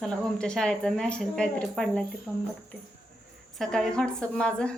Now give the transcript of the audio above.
चला, ओमच्या शाळेचा मॅसेज काहीतरी पडला, ते पण बघते. सकाळी व्हॉट्सअप माझं.